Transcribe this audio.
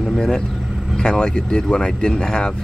In a minute, kind of like it did when I didn't have